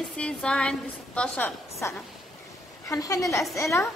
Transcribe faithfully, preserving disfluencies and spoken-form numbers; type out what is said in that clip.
Seize ans، عندي ستاشر سنة. هنحل الأسئلة.